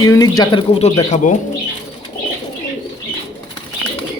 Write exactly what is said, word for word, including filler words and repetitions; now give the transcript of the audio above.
Unique জাতের কবুতর দেখাবো।